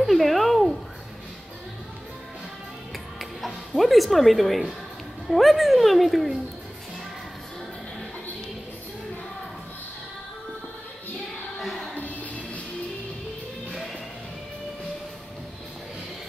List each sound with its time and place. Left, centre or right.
0.0 s a sound: centre
3.2 s speech: centre
11.5 s music: centre
11.9 s music: left